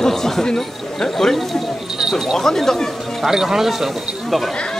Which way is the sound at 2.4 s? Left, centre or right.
Centre.